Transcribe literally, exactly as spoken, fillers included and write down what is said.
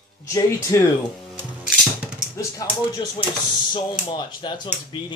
J two. This combo just weighs so much. That's what's beating.